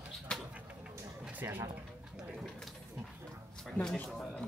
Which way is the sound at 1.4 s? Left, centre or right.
Right.